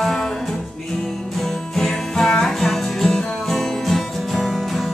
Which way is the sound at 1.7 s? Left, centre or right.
Centre.